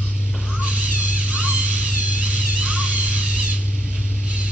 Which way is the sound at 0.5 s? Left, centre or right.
Right.